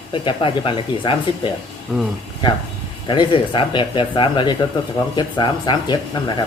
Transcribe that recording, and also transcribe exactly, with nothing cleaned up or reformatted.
ไปจับปลาอยู่บ้านเลขที่สามสิบแปด อืม ครับก็เลยซื้อสามแปดแปดสามแล้วเลขรถเจ้าของเจ็ดสามสามเจ็ดนั่นแหละครับ